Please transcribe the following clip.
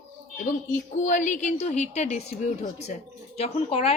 এবং ইকুয়ালি কিন্তু হিটটা ডিস্ট্রিবিউট হচ্ছে। যখন কড়াই।